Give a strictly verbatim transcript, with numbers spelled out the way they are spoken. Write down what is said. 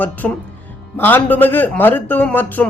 மற்றும் மாண்புமிகு மருத்துவம் மற்றும்.